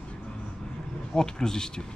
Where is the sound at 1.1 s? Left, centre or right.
Centre.